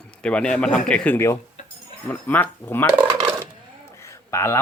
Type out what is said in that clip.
แต่วันนี้มาทำแค่ครึ่งเดียว มันมัก ผมมัก ป๋าล